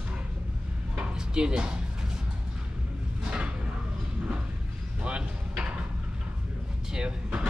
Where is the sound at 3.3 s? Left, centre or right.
Right.